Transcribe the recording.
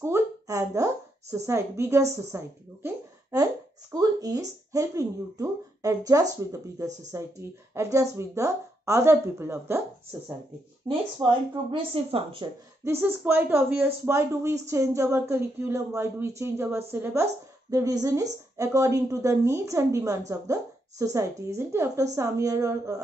School and the society, bigger society, okay? And school is helping you to adjust with the bigger society, adjust with the other people of the society. Next point, progressive function. This is quite obvious. Why do we change our curriculum? Why do we change our syllabus? The reason is according to the needs and demands of the society, isn't it? After some year or